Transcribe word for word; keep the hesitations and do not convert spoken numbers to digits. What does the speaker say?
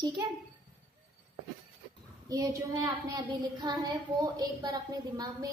ठीक है, ये जो है आपने अभी लिखा है वो एक बार अपने दिमाग में।